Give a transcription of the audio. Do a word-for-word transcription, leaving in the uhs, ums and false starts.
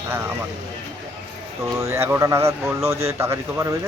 হ্যাঁ, আমাদের তো এগারোটা নাগাদ বললো যে টাকা রিকভার হয়ে গেছে।